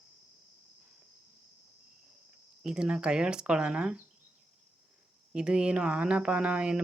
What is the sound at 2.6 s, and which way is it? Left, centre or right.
Speech, centre.